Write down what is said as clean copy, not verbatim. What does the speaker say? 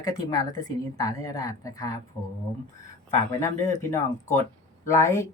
ก็ทีมงานรัตศิลป์อินตาไทยราชนะครับผมฝากไว้น้ำเด้อพี่น้องกดไลค์